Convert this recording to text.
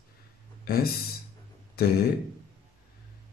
S T.